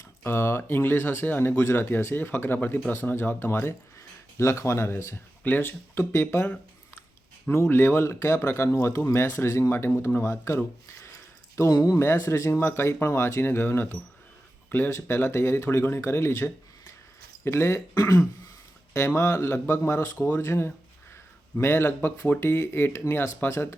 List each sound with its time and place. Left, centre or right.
0.3 s speech: left
5.4 s speech: left
7.5 s speech: left
11.7 s speech: left
11.9 s speech: left
17.9 s speech: left
18.9 s speech: left